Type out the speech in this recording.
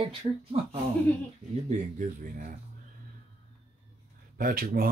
Patrick Mahomes. You're being goofy now. Patrick Mahomes.